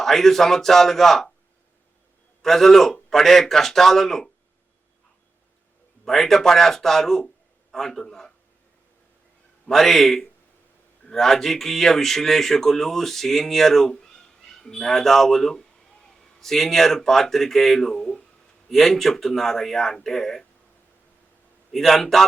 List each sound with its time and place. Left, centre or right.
0.0 s a man's voice: centre
2.4 s speech: centre
6.1 s speech: centre
9.6 s a man's voice: centre
17.9 s speech: left
18.7 s speech: centre
21.7 s a man's voice: centre